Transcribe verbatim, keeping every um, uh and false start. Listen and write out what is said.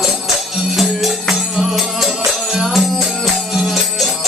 Krishna.